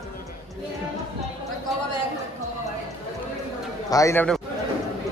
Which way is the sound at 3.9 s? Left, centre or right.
Centre.